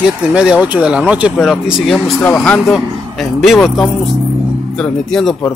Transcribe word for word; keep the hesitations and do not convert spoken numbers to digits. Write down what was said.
Siete y media, ocho de la noche, pero aquí seguimos trabajando en vivo, estamos transmitiendo por